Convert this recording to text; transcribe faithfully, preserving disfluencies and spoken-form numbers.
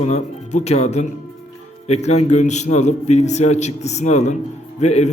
Sonra bu kağıdın ekran görüntüsünü alıp bilgisayar çıktısını alın ve evin